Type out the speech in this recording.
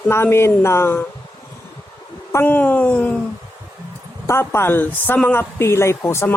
Namin na pang tapal sa mga pilay po, sa mga